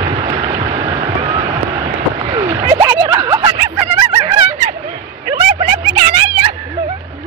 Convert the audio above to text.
تعالي روح، أنا حاسه ان أنا بغرق، المية كلها بتيجي عليا.